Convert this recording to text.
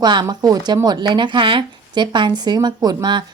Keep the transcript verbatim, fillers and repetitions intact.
กว่ามะกรูดจะหมดเลยนะคะ เจ๊ปานซื้อมะกรูดมา